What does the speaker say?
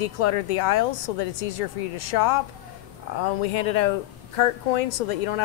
Decluttered the aisles so that it's easier for you to shop. We handed out cart coins so that you don't